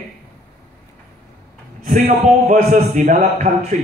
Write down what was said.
Singapore versus developed country.